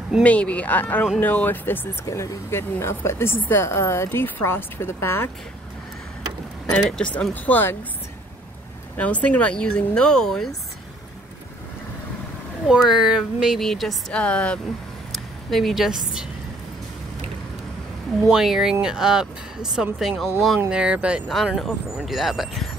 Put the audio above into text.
Maybe. I don't know if this is gonna be good enough, but this is the defrost for the back, and it just unplugs. And I was thinking about using those, or maybe just wiring up something along there, but I don't know if I'm gonna do that. But